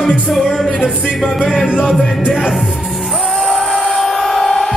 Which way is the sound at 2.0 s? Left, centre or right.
Centre.